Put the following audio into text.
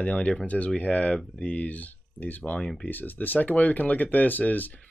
The only difference is we have these volume pieces. The second way we can look at this is